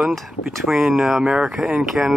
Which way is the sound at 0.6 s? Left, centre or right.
Centre.